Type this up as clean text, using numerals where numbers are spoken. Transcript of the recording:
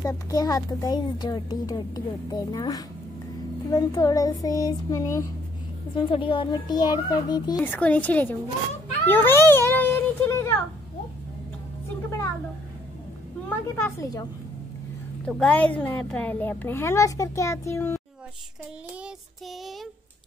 सबके हाथों का इस डर्टी डर्टी होते हैं ना, तो मैंने थोड़ा से इसमें थोड़ी और मिट्टी ऐड कर दी थी। इसको नीचे ले जाऊंगी। यूवी ये लो, ये नीचे ले जाओ, सिंक में डाल दो, मम्मा के पास ले जाओ। तो गाइस मैं पहले अपने हैंड वॉश करके आती हूँ। वॉश कर लिए थे।